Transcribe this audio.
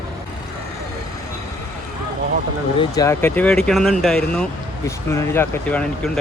ഒരു jacket മേടിക്കണമെന്നുണ്ടായിരുന്നു. വിഷ്ണുവിനൊരു jacket വേണം, എനിക്കുണ്ടായിരുന്നു.